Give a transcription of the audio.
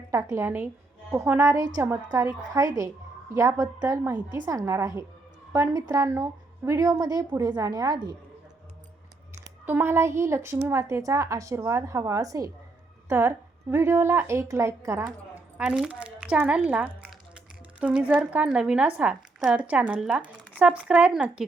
टाकल्याने होणारे चमत्कारिक फायदे याबद्दल माहिती सांगणार आहे. पण मित्रांनो, व्हिडिओमध्ये पुढे जाण्याआधी तुम्हालाही लक्ष्मी मातेचा आशीर्वाद हवा असेल तर व्हिडिओला एक लाईक करा आणि चॅनलला तुम्ही जर का नवीन असाल तर चॅनलला सबस्क्राईब नक्की.